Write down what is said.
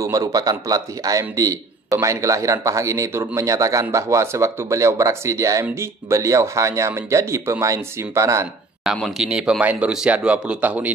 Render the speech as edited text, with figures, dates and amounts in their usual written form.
Merupakan pelatih AMD. Pemain kelahiran Pahang ini turut menyatakan bahawa sewaktu beliau beraksi di AMD, beliau hanya menjadi pemain simpanan. Namun kini pemain berusia 20 tahun.